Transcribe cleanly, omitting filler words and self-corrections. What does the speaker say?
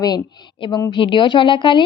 এবং ভিডিও চলাকালীন।